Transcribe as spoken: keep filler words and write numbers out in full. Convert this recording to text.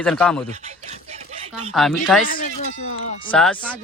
તને કામ હતું. આ મીઠાઈ, સાસ.